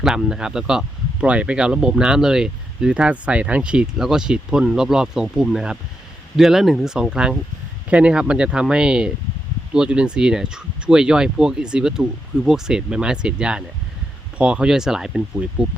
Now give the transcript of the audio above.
กรัมนะครับ แล้วก็ปล่อยไปกับระบบน้ำเลย หรือถ้าใส่ทั้งฉีดแล้วก็ฉีดพ่นรอบๆทรงพุ่มนะครับ เดือนละ 1-2 ครั้ง แค่นี้ครับมันจะทำให้ ตัวจุลินทรีย์เนี่ยช่วยย่อยพวกอินทรีย์วัตถุคือพวกเศษใบไม้เศษหญ้าเนี่ย พอเขาย่อยสลายเป็นปุ๋ยปุ๊บ